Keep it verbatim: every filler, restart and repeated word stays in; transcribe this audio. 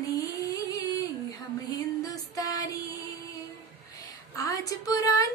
हम हिंदुस्तानी। आज पुरानी।